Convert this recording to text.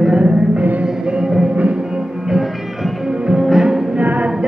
Again. And I